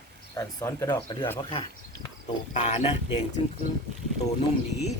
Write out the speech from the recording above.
ตอนซ้อนกระดอกกระเดือเพราะค่ะ โตปลานะแดงจึ้งครึ่งโตนุ่มดี